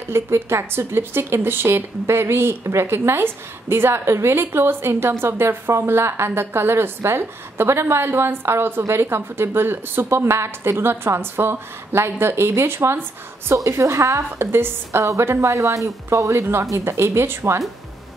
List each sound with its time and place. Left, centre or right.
0.1 s a woman's voice: right
13.7 s a woman's voice: right
14.4 s a woman's voice: right
16.7 s a woman's voice: right